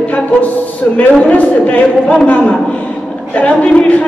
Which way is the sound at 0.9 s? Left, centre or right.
Left.